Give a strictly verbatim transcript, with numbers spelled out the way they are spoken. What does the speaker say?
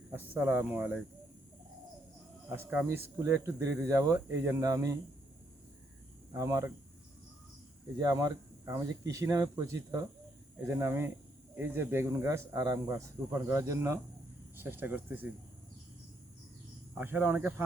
আসসালামু আলাইকুম। আজকে আমি স্কুলে একটু দেরিতে যাব, এই জন্য আমি আমার এই যে আমার আমি যে কৃষি নামে পরিচিত, এই জন্য আমি এই যে বেগুন গাছ আর আম গাছ রোপণ করার জন্য চেষ্টা করতেছি। আসলে অনেকে।